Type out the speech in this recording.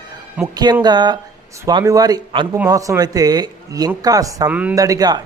ముఖ్యంగా స్వామివారి అనుప మహోత్సవం అయితే ఇంకా సందడిగా.